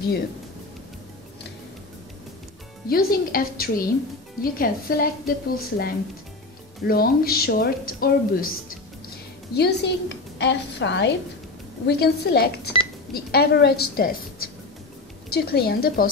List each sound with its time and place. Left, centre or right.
2.9 s a woman's voice: left
9.5 s a woman's voice: left